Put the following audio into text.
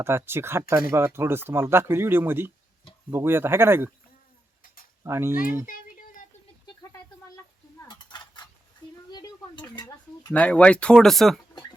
आता चिक हट्टाने बघा, थोडंसं तुम्हाला दाखवेल व्हिडिओमध्ये, बघूया आता, आहे का नाही ग? आणि त्या व्हिडिओला तुम्ही चिखटाय तुम्हाला लागतो ना, ते मग व्हिडिओ कोण धरणार असं होतं. नाही वाईट थोडंसं.